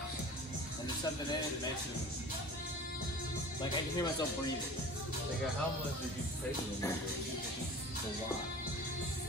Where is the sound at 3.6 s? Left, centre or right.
Centre.